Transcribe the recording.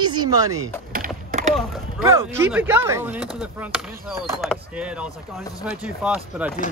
Easy money. Oh, bro, keep it going. Rolling into the front Smith, I was like scared. I was like, oh, this is way too fast, but I did.